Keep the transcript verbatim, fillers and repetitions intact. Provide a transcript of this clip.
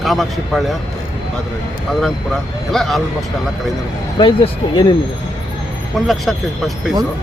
ಕಾಮಾಕ್ಷಿ ಪಾಳ್ಯ, ಪಾದರಾಯನಪುರ ಎಲ್ಲ ಆಲ್ಮೋಸ್ಟ್ ಎಲ್ಲ ಕಡೆಯಿಂದ. ಪ್ರೈಸ್ ಎಷ್ಟು, ಏನೇನಿದೆ? ಒಂದು ಲಕ್ಷಕ್ಕೆ ಫಸ್ಟ್ ಪ್ರೈಸು.